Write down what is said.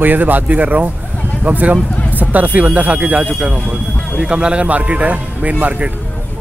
भैया से बात भी कर रहा हूँ, कम से कम 70-80 बंदा खा के जा चुका है मोमोज। और ये कमला नगर मार्केट है, मेन मार्केट।